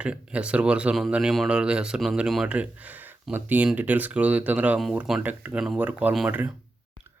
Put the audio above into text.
ಹೆಸರು ಬರ್ಸೋ ನೋಂದಣಿ ಮಾಡೋದು ಹೆಸರು ನೋಂದಣಿ ಮಾಡಿರಿ. ಮತ್ತು ಏನು ಡೀಟೇಲ್ಸ್ ಕೇಳೋದೈತಂದ್ರೆ ಆ ಮೂರು contact number call ಮಾಡಿರಿ.